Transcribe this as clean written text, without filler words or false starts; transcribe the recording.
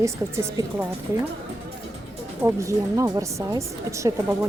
Блискавці з підкладкою. Об'ємна, оверсайз, підшита.